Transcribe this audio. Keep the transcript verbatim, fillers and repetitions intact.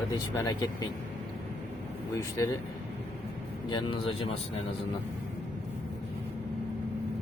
Hiç merak etmeyin. Bu işleri canınız acımasın en azından.